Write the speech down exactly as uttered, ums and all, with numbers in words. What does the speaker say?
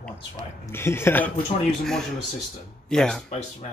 Once, right? Yeah. But we're trying to use a modular system. Yeah. Based, based around.